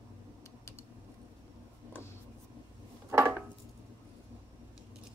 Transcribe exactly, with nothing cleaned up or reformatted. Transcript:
(no speech)